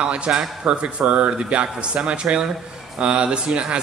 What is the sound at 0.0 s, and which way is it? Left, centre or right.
Speech, right.